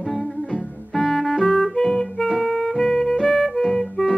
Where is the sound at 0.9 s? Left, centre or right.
Centre.